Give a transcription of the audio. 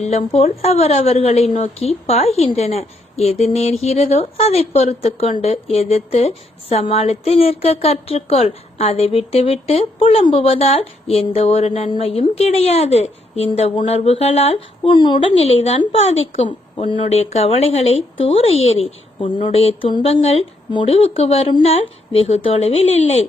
வெள்ளம் போல் அவர் அவர்களை நோக்கி பாய்கின்றன. எது நேர்கிறதோ அதை பொறுத்து கொண்டு எதிர்த்து சமாளித்து நிற்க கற்றுக்கொள். அதை விட்டுவிட்டு புலம்புவதால் எந்த ஒரு நன்மையும் கிடையாது. இந்த உணர்வுகளால் உன் உடல்நிலைதான் பாதிக்கும். உன்னுடைய கவலைகளை தூர ஏறி. உன்னுடைய துன்பங்கள் முடிவுக்கு வரும் நாள் வெகு தொலைவில் இல்லை.